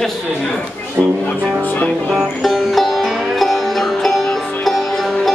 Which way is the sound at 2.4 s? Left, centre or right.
Centre.